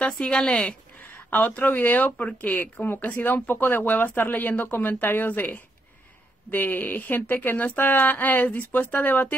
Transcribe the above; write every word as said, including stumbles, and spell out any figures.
Síganle a otro video porque como que sí da un poco de hueva estar leyendo comentarios de, de gente que no está eh, dispuesta a debatir.